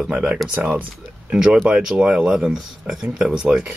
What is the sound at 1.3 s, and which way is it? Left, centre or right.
Speech, right.